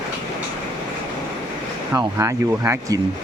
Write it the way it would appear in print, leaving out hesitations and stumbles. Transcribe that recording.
เฮาหาอยู่หากิน